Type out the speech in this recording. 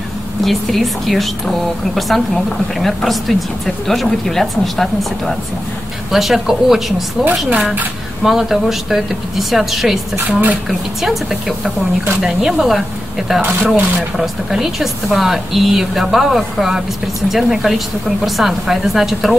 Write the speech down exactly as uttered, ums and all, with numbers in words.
Есть риски, что конкурсанты могут, например, простудиться. Это тоже будет являться нештатной ситуацией. Площадка очень сложная. Мало того, что это пятьдесят шесть основных компетенций, таки, такого никогда не было. Это огромное просто количество. И вдобавок беспрецедентное количество конкурсантов. А это значит